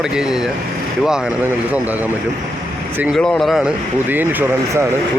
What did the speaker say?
മുടക്കി കഴിഞ്ഞ് കഴിഞ്ഞാൽ ഈ വാഹനം നിങ്ങൾക്ക് സ്വന്തമാക്കാൻ പറ്റും. സിംഗിൾ ഓണറാണ്, പുതിയ ഇൻഷുറൻസ് ആണ്.